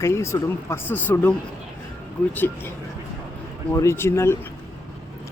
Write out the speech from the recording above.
கை சுடும், பசு சுடும். Gucci original.